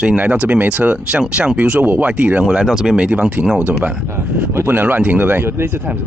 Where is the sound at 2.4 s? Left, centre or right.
Centre.